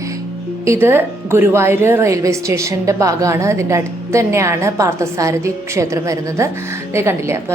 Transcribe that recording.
ഇത് ഗുരുവായൂർ റെയിൽവേ സ്റ്റേഷന്റെ ഭാഗമാണ്. ഇതിന്റെ അടുത്ത് തന്നെയാണ് പാർത്ഥസാരഥി ക്ഷേത്രം വരുന്നത്. ഇത് കണ്ടില്ലേ? അപ്പോൾ